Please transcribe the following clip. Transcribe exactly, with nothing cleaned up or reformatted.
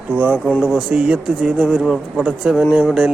ദുആ കൊണ്ട് വസിയ്യത്ത് ചെയ്തവർ പടച്ചവനെ ഇവിടെ.